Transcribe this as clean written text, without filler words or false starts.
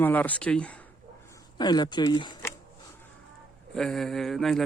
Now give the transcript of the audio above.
Malarskiej. Najlepiej.